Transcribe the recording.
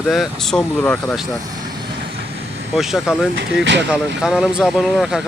De son bulur arkadaşlar. Hoşça kalın, keyifle kalın. Kanalımıza abone olarak.